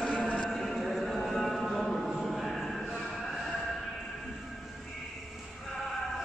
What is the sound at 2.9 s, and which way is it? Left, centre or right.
Train, centre.